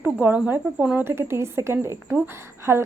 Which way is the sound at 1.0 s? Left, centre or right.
Right.